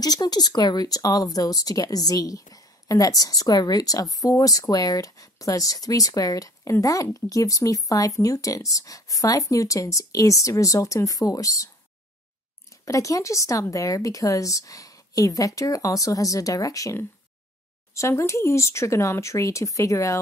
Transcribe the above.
I'm just going to square root all of those to get z. And that's square root of 4 squared plus 3 squared. And that gives me 5 newtons. 5 newtons is the resultant force. But I can't just stop there because a vector also has a direction. So I'm going to use trigonometry to figure out